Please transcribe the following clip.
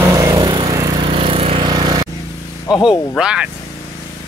All right.